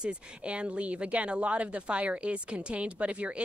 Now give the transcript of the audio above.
And leave. Again, a lot of the fire is contained, but if you're